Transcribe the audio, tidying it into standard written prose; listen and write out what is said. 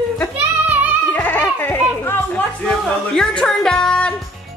Yay! Oh, watch Lola. Your turn, Dad.